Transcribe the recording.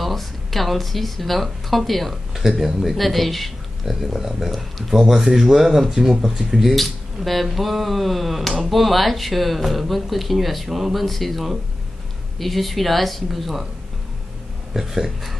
46 20 31. Très bien. Bah, écoute, Nadège. Voilà, ben, tu peux embrasser les joueurs, un petit mot particulier? Ben, bon match, bonne continuation, bonne saison. Et je suis là si besoin. Perfect.